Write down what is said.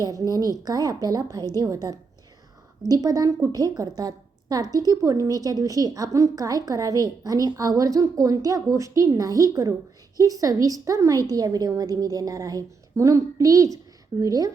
करण्याने काय आपल्याला फायदे होतात, दीपदान कुठे करतात, कार्तिकी पौर्णिमेच्या दिवशी आपण काय करावे आणि आवर्जून कोणत्या गोष्टी नाही करू, ही सविस्तर माहिती या व्हिडिओमध्ये मी देणार आहे. म्हणून प्लीज व्हिडिओ.